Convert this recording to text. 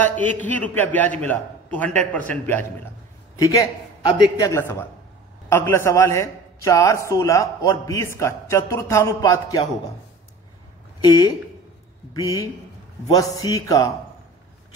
एक ही रुपया ब्याज मिला तो 100% ब्याज मिला। ठीक है, अब देखते हैं अगला सवाल। अगला सवाल है 4, 16 और 20 का चतुर्थानुपात क्या होगा? ए, बी व सी का।